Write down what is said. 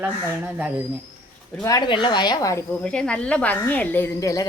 വേണം എന്തായാലും ഇതിന്. ഒരുപാട് വെള്ളമായാൽ വാടിപ്പോകും. പക്ഷേ നല്ല ഭംഗിയല്ലേ ഇതിന്റെ ഇല.